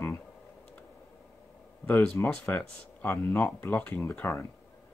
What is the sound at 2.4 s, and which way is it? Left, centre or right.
Speech, left.